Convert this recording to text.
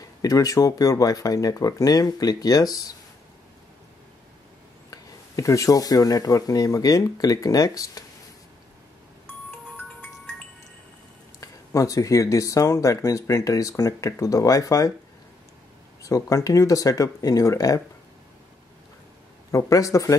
It will show up your Wi-Fi network name. Click yes. It will show up your network name again. Click next. Once you hear this sound, that means printer is connected to the Wi-Fi. So continue the setup in your app. Now press the flash.